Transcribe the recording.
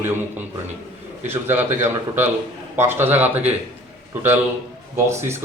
মুখ্যম করেনি। এসব জায়গা থেকে আমরা টোটাল 5টা জায়গা থেকে টোটাল বক্স সিজ।